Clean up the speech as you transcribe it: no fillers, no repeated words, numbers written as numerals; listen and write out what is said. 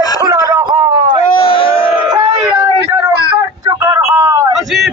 ঝুলানো হয়, সেই রায় যেন কার্যকর হয়।